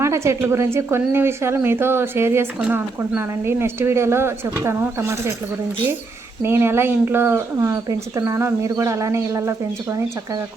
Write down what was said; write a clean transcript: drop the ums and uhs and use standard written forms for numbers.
టమాటా చెట్ల గురించి కొన్ని విషయాలు మీతో షేర్ చేసుకుందాం అనుకుంటున్నానండి. నెక్స్ట్ వీడియోలో చెప్తాను టమాటా చెట్ల గురించి. నేను ఎలా ఇంట్లో పెంచుతున్నానో మీరు కూడా అలానే ఇళ్లలో పెంచుకొని చక్కగా.